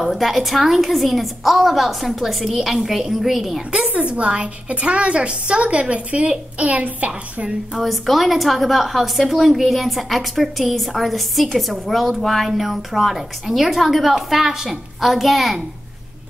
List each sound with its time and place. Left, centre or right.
0.0 s a woman's voice: centre
3.9 s a woman's voice: right
7.8 s a woman's voice: centre